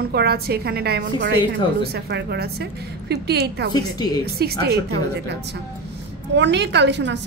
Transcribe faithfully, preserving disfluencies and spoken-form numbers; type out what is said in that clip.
করা আছে এখানে, ডায়মন্ড করা, এখানে ব্লু স্যাফায়ার করা আছে। Fifty eight thousand, sixty eight thousand. আচ্ছা, অনেক কালেকশন আছে।